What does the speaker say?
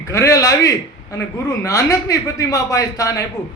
ઘરે લાવી અને ગુરુ નાનકની પ્રતિમા પાસે સ્થાન આપ્યું.